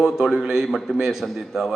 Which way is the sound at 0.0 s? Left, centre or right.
Centre.